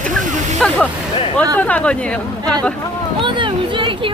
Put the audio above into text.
학원 어떤 학원이에요? 학원. 오늘 우주의.